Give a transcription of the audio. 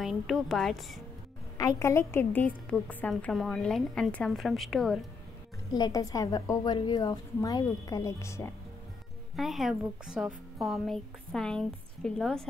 In two parts. I collected these books, some from online and some from store. Let us have an overview of my book collection. I have books of comics, science, philosophy.